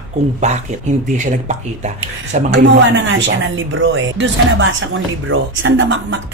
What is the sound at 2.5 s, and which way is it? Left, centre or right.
Speech, right.